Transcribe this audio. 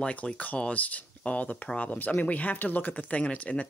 Likely caused all the problems. I mean, we have to look at the thing in the